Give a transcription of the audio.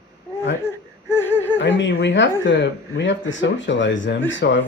I mean, we have to socialize them, so I